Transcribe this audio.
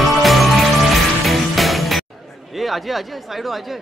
ए Ajay, Ajay, side हो अजय।